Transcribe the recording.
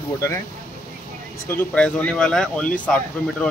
Border है। इसका जो प्राइस होने वाला है ओनली 60 रुपये मीटर।